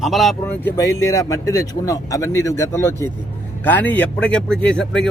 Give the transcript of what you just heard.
అమలాపురం నుంచి బయలుదేరి మట్టి తెచ్చుకున్నాం. అవన్నీ ఇది గతంలో చేసి, కానీ ఎప్పటికెప్పుడు చేసినప్పటికీ.